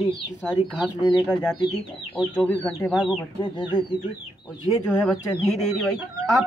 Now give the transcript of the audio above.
सारी घास ले लेकर जाती थी और 24 घंटे बाद वो बच्चे दे देती थी, और ये जो है बच्चे नहीं दे रही भाई। आप।